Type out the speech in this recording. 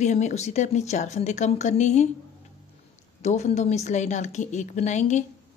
भी हमें उसी तरह अपने 4 फंदे कम करने हैं। 2 फंदों में सिलाई डाल के एक बनाएंगे।